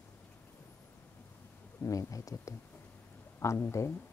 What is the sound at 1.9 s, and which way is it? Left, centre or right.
Speech, left.